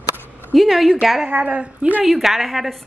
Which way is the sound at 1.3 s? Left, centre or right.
Right.